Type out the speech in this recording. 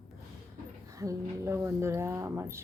Hello বন্ধুরা, আমার।